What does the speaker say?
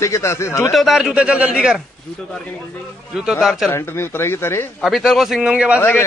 जूते उतार, जूते चल जल्दी कर, जूते उतार के निकल जाएगी। जूते उतार चल। पैंट नहीं उतरेगी तेरी। अभी तेरे को सिंघम के पास लेके।